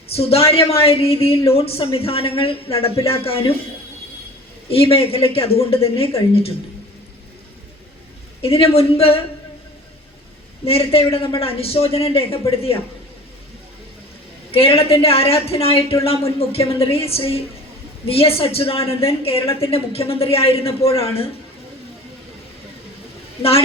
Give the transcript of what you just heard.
സുതാര്യമായ രീതിയിൽ ലോൺ സംവിധാനങ്ങൾ നടപ്പിലാക്കാനും ഈ മേഖലയ്ക്ക് അതുകൊണ്ട് തന്നെ കഴിഞ്ഞിട്ടുണ്ട്. ഇതിനു മുൻപ് നേരത്തെ ഇവിടെ നമ്മൾ അനുശോചനം രേഖപ്പെടുത്തിയ കേരളത്തിന്റെ ആരാധ്യനായിട്ടുള്ള മുൻ മുഖ്യമന്ത്രി ശ്രീ വി.എസ്. അച്യുതാനന്ദൻ കേരളത്തിന്റെ മുഖ്യമന്ത്രിയായിരുന്നപ്പോഴാണ്.